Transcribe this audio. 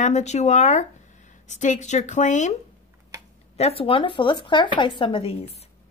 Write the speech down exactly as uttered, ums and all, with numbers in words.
That you are, stakes your claim. That's wonderful. Let's clarify some of these.